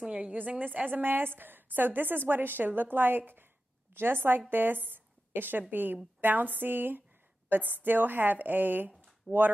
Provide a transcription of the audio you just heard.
When you're using this as a mask. So this is what it should look like, just like this. It should be bouncy, but still have a water.